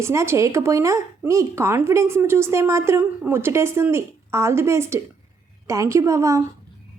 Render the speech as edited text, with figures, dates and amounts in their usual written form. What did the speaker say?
చేసినా చేయకపోయినా నీ కాన్ఫిడెన్స్ చూస్తే మాత్రం ముచ్చటేస్తుంది. All the best. Thank you బావా.